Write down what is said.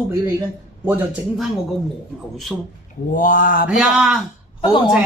俾你咧，我就整翻我個黃牛酥。哇！係啊，不過我好正。